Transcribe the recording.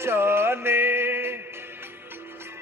शाने।